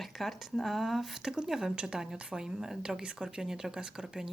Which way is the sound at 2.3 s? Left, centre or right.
Centre.